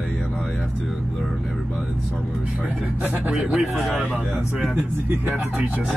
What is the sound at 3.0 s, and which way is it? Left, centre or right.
Speech, right.